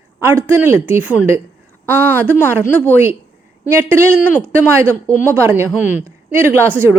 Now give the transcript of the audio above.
അടുത്തന്നെ ലത്തീഫുണ്ട്. ആ, അത് മറന്നുപോയി. ഞെട്ടലിൽ നിന്ന് മുക്തമായതും ഉമ്മ പറഞ്ഞു, നീ ഒരു ഗ്ലാസ് ചൂട്.